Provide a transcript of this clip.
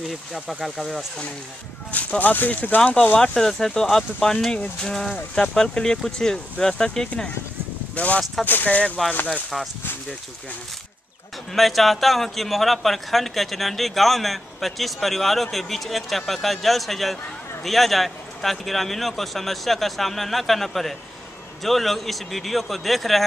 भी चापाकल का व्यवस्था नहीं है। तो आप इस गांव का वार्ड सदस्य है, तो आप पानी चापाकल के लिए कुछ व्यवस्था किए कि नहीं? व्यवस्था तो कई एक बार दरखास्त दे चुके हैं। मैं चाहता हूं कि मोहरा प्रखंड के चनंडी गांव में 25 परिवारों के बीच एक चापाकल जल्द से जल्द दिया जाए, ताकि ग्रामीणों को समस्या का सामना न करना पड़े। जो लोग इस वीडियो को देख रहे